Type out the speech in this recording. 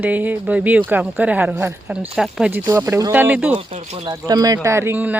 બે કામ કરે હારું હાર. અને શાકભાજી તો આપણે ઉતારી લીધું, ટમેટા, રીંગણા.